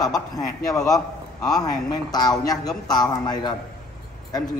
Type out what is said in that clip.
Là bách hạt nha bà con. Đó, hàng men tàu nha, gốm tàu hàng này rồi. Em.